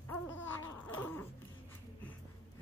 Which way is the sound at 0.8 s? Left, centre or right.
Centre.